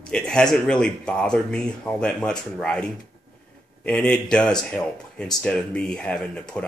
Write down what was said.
It hasn't really bothered me all that much when riding, and it does help instead of me having to put